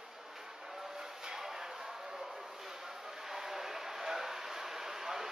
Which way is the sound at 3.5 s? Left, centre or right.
Centre.